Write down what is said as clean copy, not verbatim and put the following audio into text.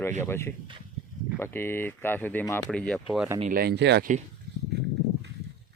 વાગ્યા પછી. બાકી ત્યાં સુધીમાં આપણી જે ફુવારાની લાઈન છે આખી.